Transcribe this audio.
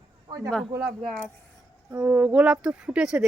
ওই দেখো গোলাপ গাছ। ও গোলাপ তো ফুটেছে।